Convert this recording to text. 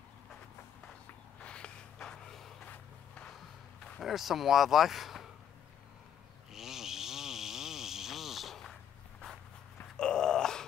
There's some wildlife.